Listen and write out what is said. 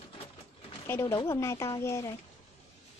Cây đu đủ hôm nay to ghê rồi.